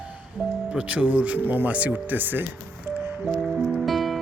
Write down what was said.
প্রচুর মৌমাছি উঠতেছে।